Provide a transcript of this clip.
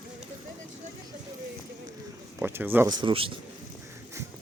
Потяг зараз рушить.